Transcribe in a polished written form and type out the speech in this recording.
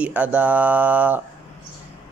अदा।